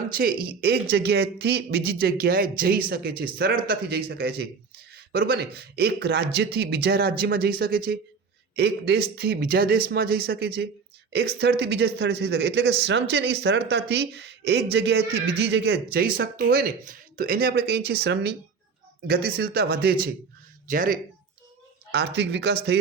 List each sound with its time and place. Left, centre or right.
0.1 s speech: right